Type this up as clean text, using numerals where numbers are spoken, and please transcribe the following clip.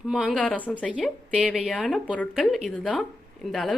மாங்காய் ரசம் செய்ய தேவையான பொருட்கள் இதுதான். இந்த அளவு.